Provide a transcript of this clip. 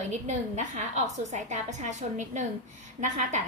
นิดนึงนะคะ ออกสู่สายตาประชาชนนิดนึงนะคะ แต่